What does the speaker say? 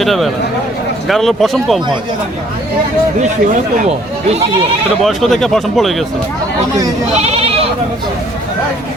এটা বেড়া গারলের পশম কম হয়। বেশি হয়, কম হয়, বেশি হয়। এটা বয়স্ক দেখে পশম পড়ে গেছে।